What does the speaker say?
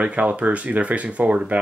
Brake calipers either facing forward or back.